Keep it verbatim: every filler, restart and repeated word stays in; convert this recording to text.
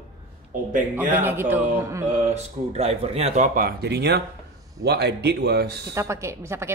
obengnya, Obengnya gitu, atau uh, screwdrivernya atau apa. Jadinya what I did was Kita pakai, bisa pakai.